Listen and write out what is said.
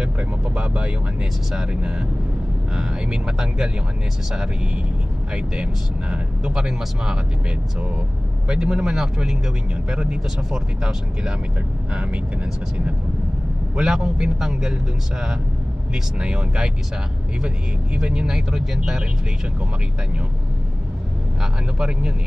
Syempre, mapababa yung unnecessary na, I mean, matanggal yung unnecessary items na doon ka rin mas makakatipid. So, pwede mo naman actually gawin yun. Pero dito sa 40,000 km maintenance kasi na to, wala akong pinatanggal dun sa list na yon kahit isa. Even yung nitrogen tire inflation, kung makita nyo, ano pa rin yun eh.